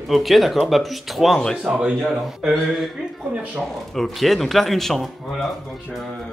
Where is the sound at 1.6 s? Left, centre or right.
Centre.